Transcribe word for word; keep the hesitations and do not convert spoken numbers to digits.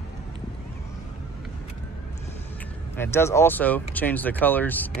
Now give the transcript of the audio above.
And it does also change the colors.